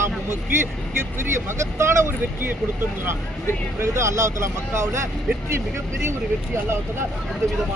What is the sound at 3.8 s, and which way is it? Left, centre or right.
Speech, right.